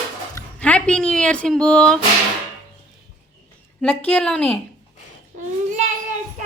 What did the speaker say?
Happy new year Simbu. Lucky ಅಲ್ಲ ಅವನೇ.